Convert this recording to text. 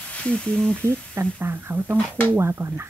ที่จริงพริกต่างๆ เขาต้องคั่วก่อนนะ